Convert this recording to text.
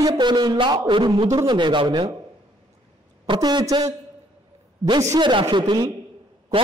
പോലെയുള്ള ഒരു മുതിർന്ന നേതാവിന്, പ്രത്യേകിച്ച് ദേശീയ രാഷ്ട്രീയത്തിൽ.